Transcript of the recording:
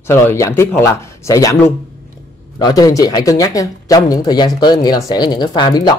Sau rồi giảm tiếp hoặc là sẽ giảm luôn. Đó, cho nên chị hãy cân nhắc nhé. Trong những thời gian sắp tới em nghĩ là sẽ có những cái pha biến động.